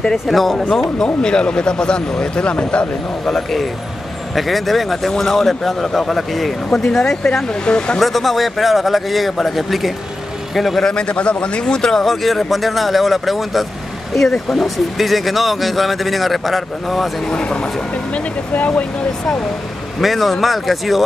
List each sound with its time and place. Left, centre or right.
0.3 s a man's voice: centre
0.9 s speech: centre
4.4 s a man's voice: centre
8.0 s a man's voice: centre
10.8 s a man's voice: centre
17.3 s speech: centre
18.1 s speech: left
20.0 s a man's voice: centre